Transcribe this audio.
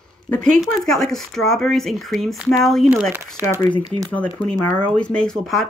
The pink one's got like a strawberries and cream smell. You know that strawberries and cream smell that Punimaru always makes. Well, Pop